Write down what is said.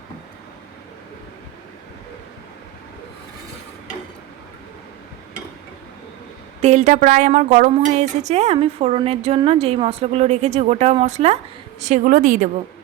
তেলটা প্রায় আমার গরম হয়ে এসেছে। আমি ফোড়নের জন্য যেই মশলাগুলো রেখেছি গোটা মশলা, সেগুলো দিয়ে দেবো।